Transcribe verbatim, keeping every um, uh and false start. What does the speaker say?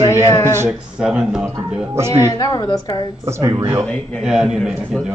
Yeah. Six, seven, no, I couldn't do it. Let's be Man, I remember those cards. Oh, Let's be real. you need an eight? Yeah, Yeah, I need an eight. I can't do